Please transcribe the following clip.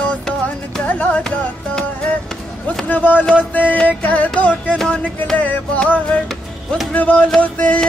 आसान चला जाता है। हुस्न वालों से ये कह दो कि ना निकले बाहर, हुस्न वालों से।